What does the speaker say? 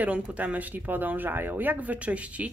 Kierunku te myśli podążają? Jak wyczyścić?